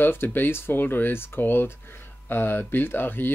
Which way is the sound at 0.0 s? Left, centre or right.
Left.